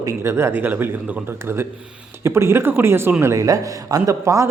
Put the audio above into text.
அப்படிங்கிறது அதிக அளவில் இருந்து கொண்டிருக்கிறது. இப்படி இருக்கக்கூடிய சூழ்நிலையில் அந்த பாதை.